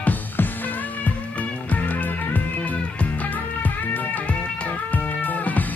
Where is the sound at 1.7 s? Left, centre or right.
Left.